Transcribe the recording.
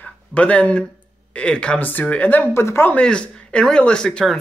But then it comes to, but the problem is, in realistic terms,